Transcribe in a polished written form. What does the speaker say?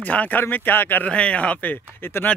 झांखर में क्या कर रहे हैं यहाँ पे, इतना।